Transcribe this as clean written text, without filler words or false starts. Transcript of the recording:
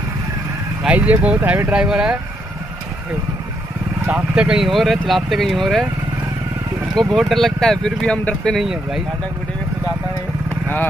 Guys ये बहुत heavy driver है, चापते कहीं और है, चलाते कहीं और है। हमको बहुत डर लगता है, फिर भी हम डरते नहीं है भाई। नाटक वीडियो में खुद आता है। हाँ।